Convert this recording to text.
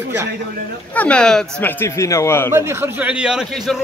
ما سمحتي فينا والو. هما اللي خرجوا عليا راه كيجروا.